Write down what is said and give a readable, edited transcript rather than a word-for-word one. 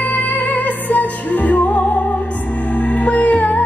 Тысячу верст мы.